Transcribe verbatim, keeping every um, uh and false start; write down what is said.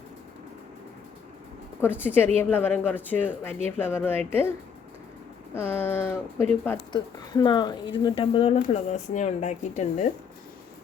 കുറച്ച് ചെറിയ ഫ്ലവറും കുറച്ച് വലിയ ഫ്ലവറുമായിട്ട് ഒരു പത്ത് ഇരുന്നൂറ്റമ്പതോളം ഫ്ലവേഴ്സ് ഞാൻ ഉണ്ടാക്കിയിട്ടുണ്ട്.